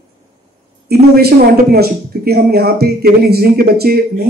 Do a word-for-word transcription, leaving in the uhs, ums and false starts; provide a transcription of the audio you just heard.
Innovation, entrepreneurship, क्योंकि हम यहाँ पे केवल इंजीनियरिंग के बच्चे नहीं।